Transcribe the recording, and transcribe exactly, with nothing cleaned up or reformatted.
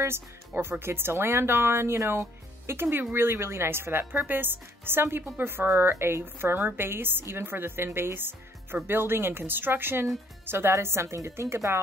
Or for kids to land on, you know, it can be really, really nice for that purpose. Some people prefer a firmer base, even for the thin base, for building and construction. So that is something to think about.